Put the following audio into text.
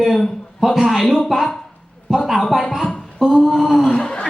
พอถ่ายรูปปั๊บ พอเต๋าไปปั๊บ โอ้ย